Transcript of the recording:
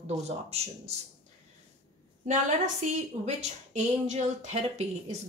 those options. Now let us see which angel therapy is